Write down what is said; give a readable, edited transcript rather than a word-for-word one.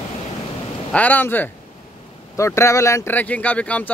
आराम से। तो travel and trekking का भी काम।